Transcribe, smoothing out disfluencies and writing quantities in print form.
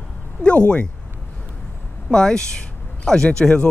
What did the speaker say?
Deu ruim, mas a gente resolveu.